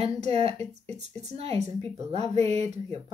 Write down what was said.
And it's nice, and people love it. Your